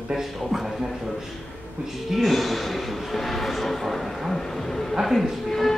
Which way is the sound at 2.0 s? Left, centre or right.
Centre.